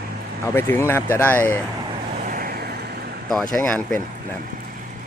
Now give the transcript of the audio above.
เอาไปถึงนะครับจะได้ ต่อใช้งานเป็นนะครับ